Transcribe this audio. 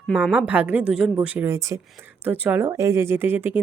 মামা ভাগ্নে দুজন বসে রয়েছে। তো চলো এই যে যেতে যেতে।